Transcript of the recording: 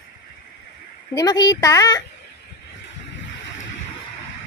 Hindi makita.